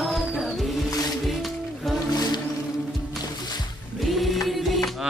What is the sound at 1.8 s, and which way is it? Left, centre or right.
Music, centre.